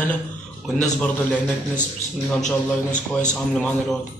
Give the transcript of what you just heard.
والناس برضه اللي هناك ناس بسم الله ما شاء الله، ناس كويسة عاملة معانا الواجب.